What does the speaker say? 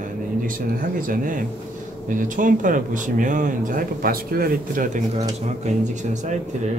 Injection을 하기 전에 이제 초음파를 보시면 이제 hypervascularity라든가 정확한 injection site를.